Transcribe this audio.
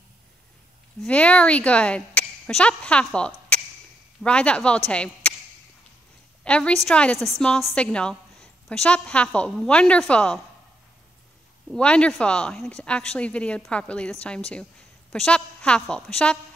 Very good. Push up, half vault. Ride that vaulté. Every stride is a small signal. Push up, half vault. Wonderful. Wonderful. I think it's actually videoed properly this time too. Push up, half vault. Push up,